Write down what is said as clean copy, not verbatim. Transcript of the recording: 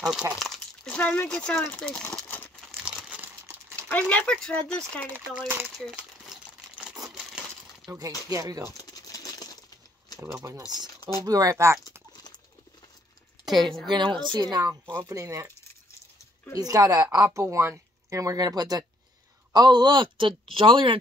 Okay. Spider-Man gets out of my face. I've never tried this kind of Jolly Ranchers. Okay, here we go. I will open this. We'll be right back. Okay, we're gonna see it now. We're opening that. He's got a apple one, and we're gonna put the. Oh look, the Jolly Rancher.